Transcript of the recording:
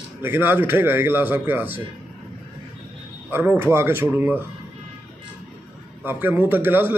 लेकिन आज उठेगा ये गिलास आपके हाथ से, और मैं उठवा के छोड़ूंगा। आपके मुंह तक गिलास।